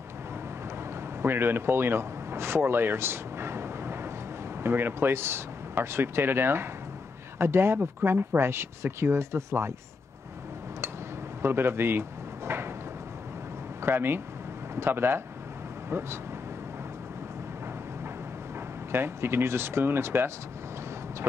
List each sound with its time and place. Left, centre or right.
1.2 s speech: right
11.4 s speech: right
13.7 s speech: right
18.9 s speech: right